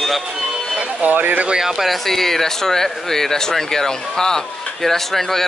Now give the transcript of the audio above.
और ये देखो यहाँ पर ऐसे ही रेस्टोरेंट कह रहा हूँ, हाँ ये रेस्टोरेंट वगैरह।